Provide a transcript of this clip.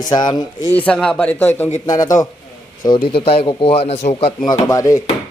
Isang haba nito, itong gitna na to. So dito tayo kukuha ng sukat mga kabady.